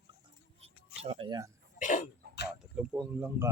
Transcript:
Tsaka ayan. Oh, tatlo po ang langka.